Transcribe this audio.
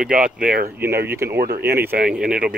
We got there, you know, you can order anything and it'll be